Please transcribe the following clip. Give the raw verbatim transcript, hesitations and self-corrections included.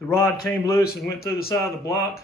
The rod came loose and went through the side of the block.